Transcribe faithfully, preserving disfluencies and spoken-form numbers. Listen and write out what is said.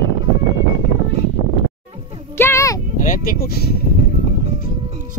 क्या है? अरे तेको।